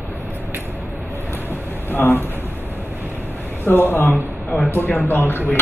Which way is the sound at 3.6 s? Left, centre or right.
Left.